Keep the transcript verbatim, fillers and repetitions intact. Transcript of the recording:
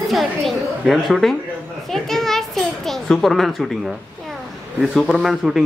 Shooting. ఏం shooting? Shooting or shooting? Super man shooting. ఇది super man shooting.